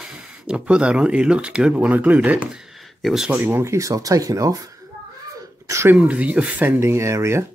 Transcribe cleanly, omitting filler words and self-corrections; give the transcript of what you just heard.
I put that on, it looked good, but when I glued it, it was slightly wonky, so I've taken it off, trimmed the offending area.